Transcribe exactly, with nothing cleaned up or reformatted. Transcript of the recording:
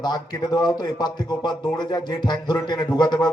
দাগ কেটে দেওয়া হতো, এপার থেকে ওপার দৌড়ে যায়, যে ঠ্যাং ধরে টেনে ঢুকাতে পারবে।